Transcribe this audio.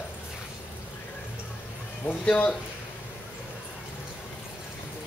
模擬店は。